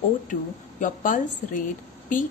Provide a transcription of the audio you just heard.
O2, your pulse rate,